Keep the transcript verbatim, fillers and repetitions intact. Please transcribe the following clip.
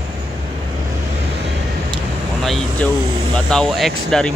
Warna hijau, nggak tahu X dari.